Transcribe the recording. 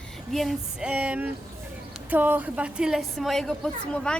Więc to chyba tyle z mojego podsumowania.